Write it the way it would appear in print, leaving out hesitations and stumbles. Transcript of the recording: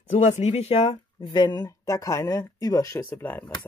Sowas liebe ich ja, wenn da keine Überschüsse bleiben. Was